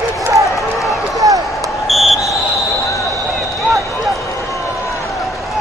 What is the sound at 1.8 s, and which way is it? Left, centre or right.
Basketball bounce, centre.